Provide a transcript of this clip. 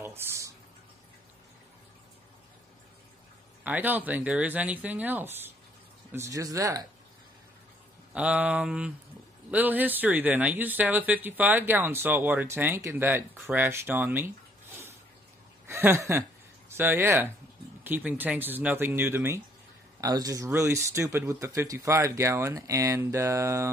Else? I don't think there is anything else. It's just that. Little history then. I used to have a 55-gallon saltwater tank, and that crashed on me. So yeah, keeping tanks is nothing new to me. I was just really stupid with the 55-gallon, and